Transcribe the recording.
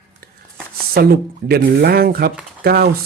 สรุปเด่นล่างครับ